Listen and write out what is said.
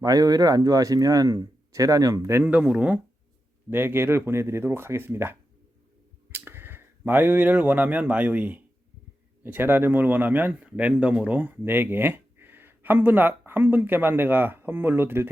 마요이를 안 좋아하시면 제라늄 랜덤으로 4개를 보내드리도록 하겠습니다. 마요이를 원하면 마요이, 제라늄을 원하면 랜덤으로 4개, 한 분께만 내가 선물로 드릴.